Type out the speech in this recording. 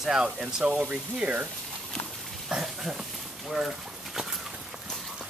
Out. And so over here, where